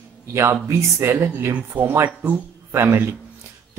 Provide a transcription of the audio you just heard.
या B cell lymphoma 2 family.